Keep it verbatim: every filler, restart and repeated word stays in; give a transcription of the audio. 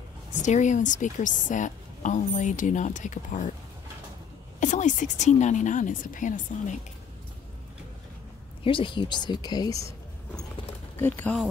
Stereo and speaker set only, do not take apart. It's only sixteen ninety-nine. It's a Panasonic. Here's a huge suitcase. Good golly.